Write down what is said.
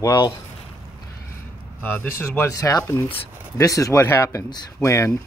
Well, this is what happens. This is what happens when